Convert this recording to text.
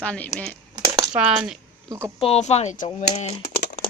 翻嚟咩？翻嚟要個波翻嚟做咩？